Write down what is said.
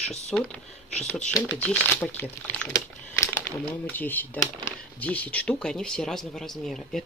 600, 600 с чем-то, 10 пакетов, девчонки. По-моему, 10, да. 10 штук, они все разного размера.